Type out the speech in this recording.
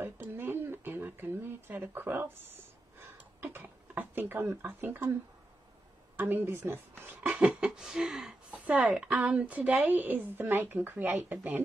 Open them, and I can move that across. Okay, I think I'm in business. So today is the Make and Create event.